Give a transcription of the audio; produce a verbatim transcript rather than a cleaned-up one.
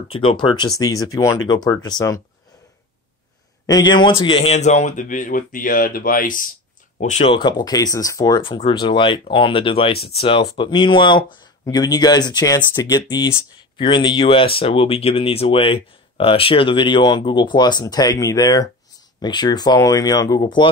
To go purchase these if you wanted to go purchase them. And again, once we get hands-on with the with the uh, device, we'll show a couple cases for it from Cruzerlite on the device itself. But meanwhile, I'm giving you guys a chance to get these. If you're in the U S, I will be giving these away. Uh, share the video on Google Plus and tag me there. Make sure you're following me on Google Plus.